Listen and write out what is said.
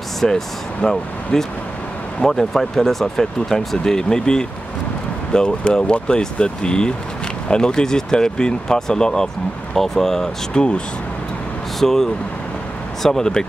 Abscess. Now, these more than 5 pellets are fed 2 times a day. Maybe the water is dirty. I noticed this terrapin pass a lot of stools. So some of the bacteria.